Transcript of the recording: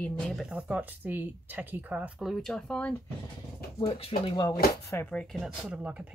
In there, but I've got the Tacky Craft glue, which I find works really well with fabric, and it's sort of like a